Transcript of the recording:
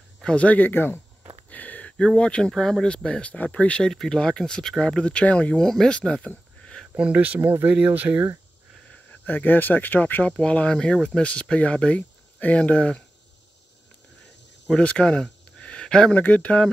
Because they get gone. You're watching Primerus Best. I appreciate if you'd like and subscribe to the channel. You won't miss nothing. I'm going to do some more videos here at Gas Axe Chop Shop while I'm here with Mrs. PIB. And we're just kind of having a good time.